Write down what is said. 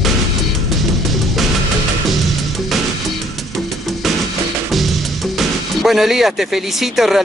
Bueno, Elías, te felicito.